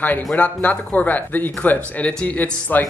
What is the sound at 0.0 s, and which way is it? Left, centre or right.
Speech, left.